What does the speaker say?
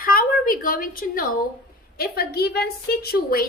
How are we going to know if a given situation